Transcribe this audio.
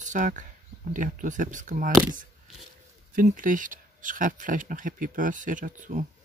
Und ihr habt so selbstgemaltes Windlicht. Schreibt vielleicht noch Happy Birthday dazu.